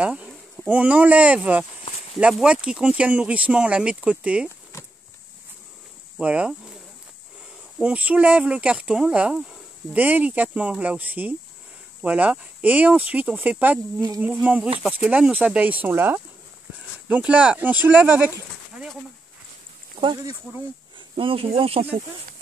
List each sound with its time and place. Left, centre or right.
0.0 s speech: centre
6.1 s speech: centre
7.8 s speech: centre
20.0 s speech: right